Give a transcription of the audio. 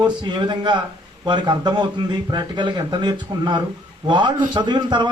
Course ఏ విధంగా వారికి అర్థమవుతుంది, ప్రాక్టికల్గా ఎంత నేర్చుకుంటున్నారు, వాళ్ళు చదివిన తర్వాత.